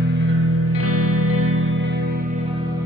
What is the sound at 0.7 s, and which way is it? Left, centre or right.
Music, right.